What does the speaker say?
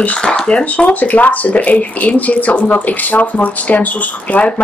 Dus de stencils. Ik laat ze er even in zitten omdat ik zelf nooit stencils gebruik. Maar